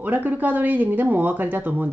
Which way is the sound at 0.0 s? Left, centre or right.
Right.